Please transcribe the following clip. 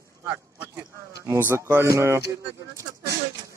Музыкальную.